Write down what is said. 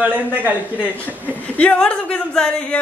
എന്താ കളിക്കണേ? സംസാരിക്കുക.